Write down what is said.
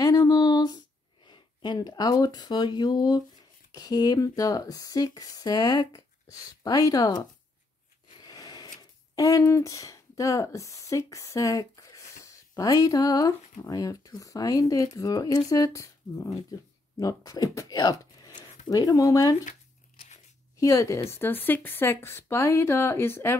Animals, and out for you came the zigzag spider. And the zigzag spider, I have to find it. Where is it? Not prepared. Wait a moment. Here it is. The zigzag spider is